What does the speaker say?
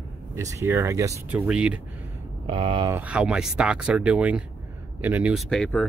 Is here, I guess, to read how my stocks are doing in a newspaper.